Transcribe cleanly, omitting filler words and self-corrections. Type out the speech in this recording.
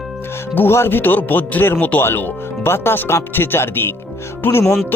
গুহার ভিতর বজ্রের মতো আলো, বাতাস কাঁপছে চারদিক। টুনি মন্ত্র।